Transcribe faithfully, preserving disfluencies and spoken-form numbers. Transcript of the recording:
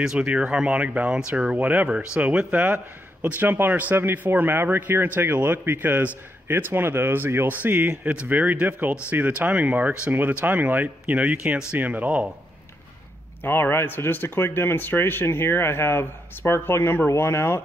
With your harmonic balancer or whatever. So with that, let's jump on our seventy-four Maverick here and take a look, because it's one of those that you'll see it's very difficult to see the timing marks, and with a timing light, you know, you can't see them at all. All right, so just a quick demonstration here. I have spark plug number one out.